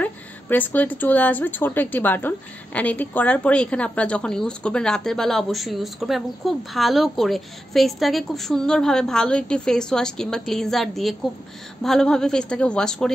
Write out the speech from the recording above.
Press করলে এটি চলে আসবে ছোট একটি বাটন। অ্যান্ড এটি করার পরে এখানে আপনারা যখন ইউজ করবেন রাতের বেলা অবশ্যই ইউজ করবেন এবং খুব ভালো করে ফেসটাকে খুব সুন্দরভাবে ভালো একটি ফেস ওয়াশ কিংবা ক্লিনজার দিয়ে খুব ভালোভাবে ফেসটাকে ওয়াশ করে।